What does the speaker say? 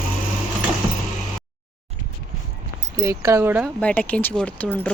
ఇగో ఇక్కడ కూడా బయటకించి కొడుతుండ్రు.